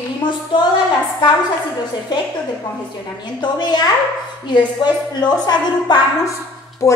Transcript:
Vimos todas las causas y los efectos del congestionamiento vial y después los agrupamos por